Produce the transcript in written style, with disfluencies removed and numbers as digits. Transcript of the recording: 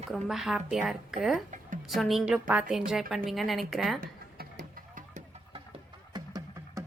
ரொம்ப ஹாப்பியாக இருக்குது. ஸோ நீங்களும் பார்த்து என்ஜாய் பண்ணுவீங்கன்னு நினைக்கிறேன்.